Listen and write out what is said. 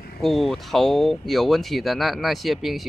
骨头有问题的那些病。